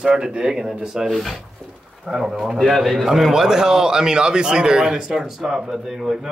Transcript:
Started to dig and then decided, I don't know. I'm not Yeah, they I mean, why the hell? I mean, obviously they're. I don't know why they started and stopped, but they were like, no.